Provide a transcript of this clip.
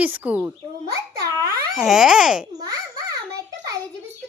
Biscuit. ও মা, তাই? হ্যাঁ। মা, মা, আমার একটা পার্লেজি বিস্কুট।